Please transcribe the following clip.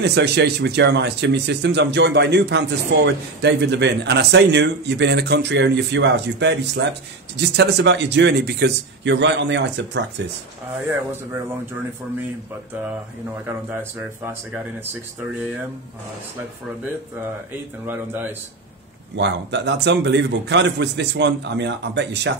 In association with Jeremiah's Chimney Systems, I'm joined by new Panthers forward David Levin. And I say new, you've been in the country only a few hours, you've barely slept. Just tell us about your journey, because you're right on the ice at practice. Yeah, it was a very long journey for me, but you know, I got on the ice very fast. I got in at 6:30 a.m., slept for a bit, ate, and right on the ice. Wow, that's unbelievable. Cardiff was this one, I mean, I bet you're shattered.